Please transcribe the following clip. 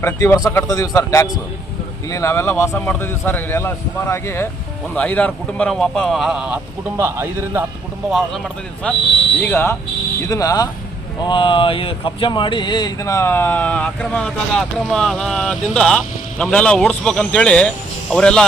ಪ್ರತಿ ವರ್ಷ ಕಟ್ತಿದೀವಿ sir tax. ಇಲ್ಲಿ ನಾವೆಲ್ಲ ವಾಸ ಮಾಡ್ತಿದ್ದೀವಿ ಸರ್. ಇಲ್ಲೆಲ್ಲ ಸುಮಾರಾಗಿ ಒಂದು ಐದಾರು ಕುಟುಂಬ ನಾವು 10 ಕುಟುಂಬ, 5ರಿಂದ 10 ಕುಟುಂಬ ವಾಸ ಮಾಡ್ತಾಯಿದ್ದೀವಿ ಸರ್. ಈಗ ಇದನ್ನ ಕಬ್ಜಾ ಮಾಡಿ ಇದನ್ನ ಅಕ್ರಮದಿಂದ ನಮ್ಮನ್ನೆಲ್ಲ ಓಡಿಸ್ಬೇಕಂತೇಳಿ ಅವರೆಲ್ಲ.